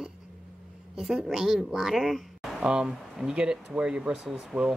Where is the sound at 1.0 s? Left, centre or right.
Centre.